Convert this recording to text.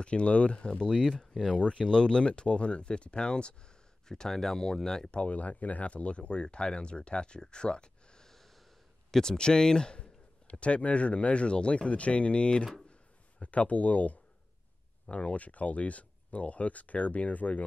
Working load, I believe. You know, working load limit, 1,250 pounds. If you're tying down more than that, you're probably gonna have to look at where your tiedowns are attached to your truck. Get some chain, a tape measure to measure the length of the chain you need, a couple little, I don't know what you call these, little hooks, carabiners, whatever you